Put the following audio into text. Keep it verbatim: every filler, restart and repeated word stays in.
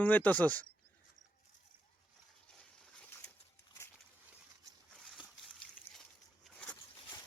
तसंच.